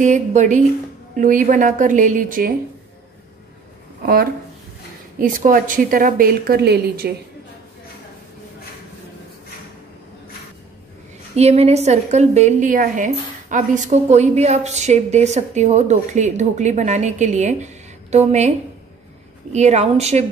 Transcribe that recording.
एक बड़ी लुई बनाकर ले लीजिए और इसको अच्छी तरह बेल कर ले लीजिए। ये मैंने सर्कल बेल लिया है। अब इसको कोई भी आप शेप दे सकती हो ढोकली बनाने के लिए। तो मैं ये राउंड शेप।